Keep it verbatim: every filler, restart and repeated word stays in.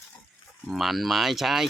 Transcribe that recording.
มันไม้ใช้